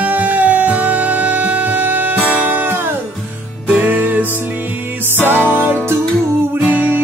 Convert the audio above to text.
Deslizar tu brillo.